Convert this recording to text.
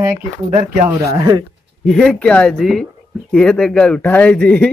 हैं कि उधर क्या हो रहा है। ये क्या है जी, ये देखा उठाए जी।